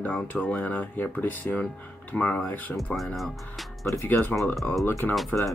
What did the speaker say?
Down to Atlanta here pretty soon. Tomorrow, actually, I'm flying out. But if you guys want to looking out for that